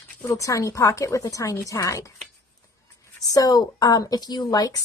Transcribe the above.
Little tiny pocket with a tiny tag. So if you like